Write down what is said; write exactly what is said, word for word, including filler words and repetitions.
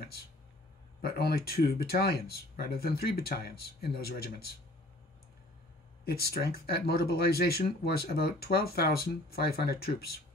But only two battalions rather than three battalions in those regiments. Its strength at mobilization was about twelve thousand five hundred troops.